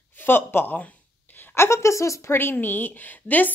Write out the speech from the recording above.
Football. I thought this was pretty neat. This